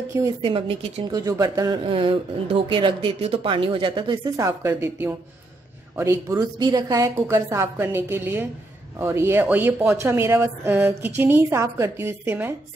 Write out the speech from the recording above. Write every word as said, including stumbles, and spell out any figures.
रखी हूँ, इससे मैं अपनी किचन को जो बर्तन धो के रख देती हूँ तो पानी हो जाता है तो इससे साफ कर देती हूँ। और एक ब्रुश भी रखा है कुकर साफ करने के लिए। और ये और ये पोछा मेरा बस किचन ही साफ करती हूँ इससे मैं।